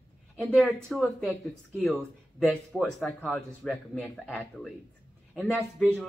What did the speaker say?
And there are two effective skills that sports psychologists recommend for athletes, and that's visual.